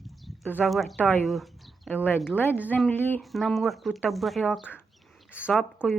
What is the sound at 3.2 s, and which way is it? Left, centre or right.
Speech, centre.